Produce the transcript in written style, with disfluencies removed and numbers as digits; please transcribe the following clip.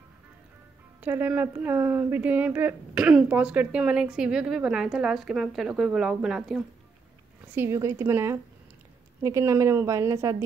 चले मैं अपना वीडियो यहीं पे पॉज करती हूँ। मैंने एक सीवीओ की भी बनाया था लास्ट के, मैं चलो कोई व्लॉग बनाती हूँ, सीवीओ गई थी बनाया, लेकिन ना मेरे मोबाइल ने साथ।